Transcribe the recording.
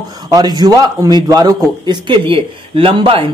और युवा उम्मीदवारों को इसके लिए लंबा।